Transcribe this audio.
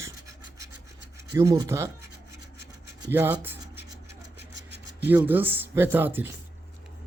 Yumurta, yat, yıldız ve tatil.